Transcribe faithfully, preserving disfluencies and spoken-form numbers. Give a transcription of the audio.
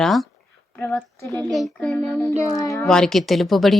ప్రవక్తల లేఖనముల ద్వారా వారికి తెలుపబడి.